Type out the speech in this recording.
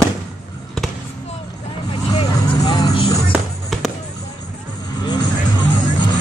It's ash.